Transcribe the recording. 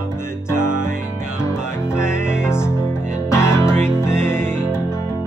Of the dyeing of my face and everything.